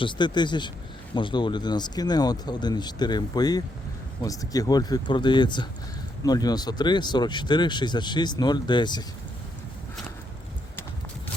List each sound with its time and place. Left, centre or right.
0.0 s speech: centre